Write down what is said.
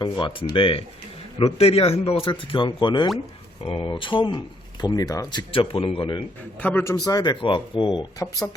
것 같은데 롯데리아 햄버거 세트 교환권은 처음 봅니다. 직접 보는 거는 탑을 좀 쌓아야 될 것 같고 탑.